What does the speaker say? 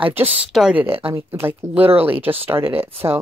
I've just started it. I mean, like literally just started it. So